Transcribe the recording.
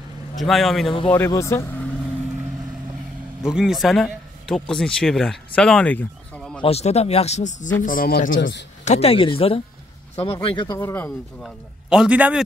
Juma yomini muborak bo'lsin. Bugungi sana 9-fevral. Assalomu alaykum. Hoji dodam, yaxshimisiz? Salomatmisiz? Qayerdan keldingiz, dodam? Samarqand Kattaqo'rg'on tumani. Oldinglarmi?